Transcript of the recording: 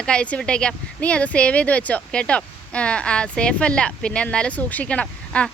അയച്ചു വിട്ടേക്കാം. നീ അത് സേവ് ചെയ്ത് വെച്ചോ കേട്ടോ. സേഫല്ല, പിന്നെ എന്നാലും സൂക്ഷിക്കണം. ആ.